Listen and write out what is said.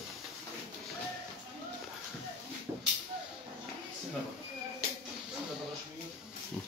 استنى برا، استنى برا شوية.